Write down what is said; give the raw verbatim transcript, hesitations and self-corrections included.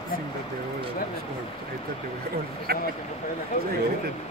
Seeing that they were all small, I thought they were all. So I greeted.